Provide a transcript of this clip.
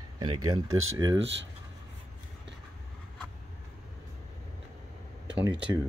And again, this is 22.